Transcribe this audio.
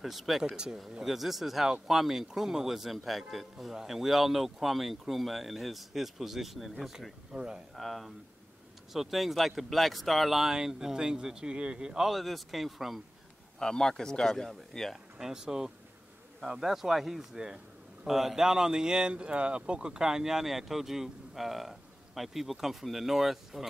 Perspective, because this is how Kwame Nkrumah was impacted. And we all know Kwame Nkrumah and his position in history. Okay. All right. So things like the Black Star Line, the things that you hear here, all of this came from Marcus Garvey. Yeah. And so that's why he's there. Down on the end, Opoku Kanyani, I told you my people come from the north, from